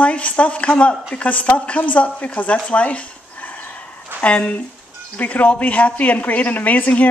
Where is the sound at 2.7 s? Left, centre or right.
Left.